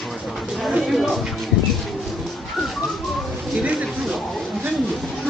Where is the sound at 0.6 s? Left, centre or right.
Centre.